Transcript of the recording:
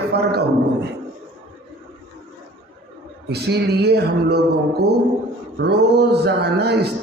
का हुक्म है। इसीलिए हम लोगों को रोज़ाना।